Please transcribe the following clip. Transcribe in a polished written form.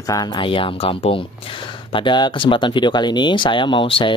Ayam kampung. Pada kesempatan video kali ini saya mau